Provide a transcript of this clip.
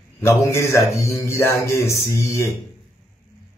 Nga Bungereza agiyingira ng'ensi ye.